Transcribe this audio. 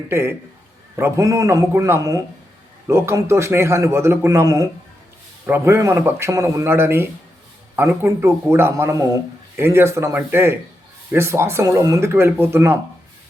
అంటే ప్రభును నమ్ముకున్నాము, లోకంతో స్నేహాన్ని వదులుకున్నాము, ప్రభువే మన పక్షమున ఉన్నాడని అనుకుంటూ కూడా మనము ఏం చేస్తున్నామంటే విశ్వాసంలో ముందుకు వెళ్ళిపోతున్నాం.